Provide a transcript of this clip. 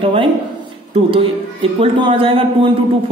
By 2, तो equal to आ जाएगा 2 into 2।